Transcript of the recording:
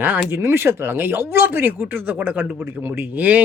5 நிமிஷத்துலங்க எவ்வளோ பெரிய குற்றத்தை கூட கண்டுபிடிக்க முடியும். ஏன்?